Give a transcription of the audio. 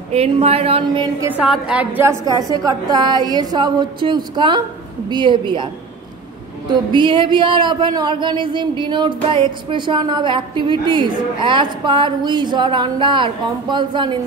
Environment के साथ adjust कैसे करता है, ये सब হচ্ছে उसका बिहेवियर। तो behaviour of an organism denotes the expression of activities as per wish or under compulsion in.